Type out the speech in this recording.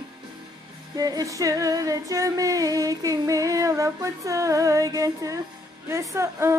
Yeah, it's sure that you're making me love once again to. Yes,